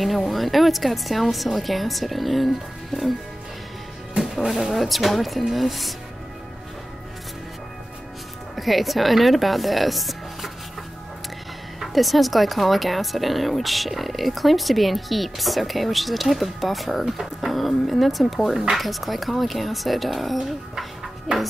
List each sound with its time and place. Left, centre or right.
0.0 s speech: centre
4.5 s speech: centre
8.5 s speech: centre
11.8 s speech: centre
17.0 s speech: centre
17.5 s speech: centre